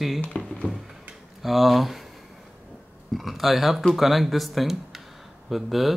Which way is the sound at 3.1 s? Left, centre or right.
Centre.